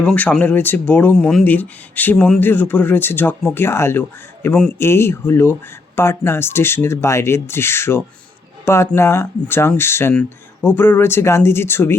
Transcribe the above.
এবং সামনে রয়েছে বড় মন্দির, সেই মন্দিরের উপরে রয়েছে ঝকমকে আলো। এবং এই হলো পাটনা স্টেশনের বাইরের দৃশ্য, পাটনা জাংশন। উপরে রয়েছে গান্ধীজির ছবি।